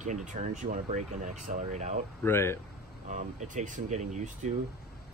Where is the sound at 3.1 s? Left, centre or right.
Right.